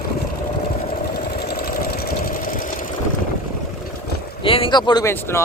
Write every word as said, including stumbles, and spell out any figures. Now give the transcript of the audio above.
ఏంది ఇంకా పొడుగు పెంచుతున్నావు?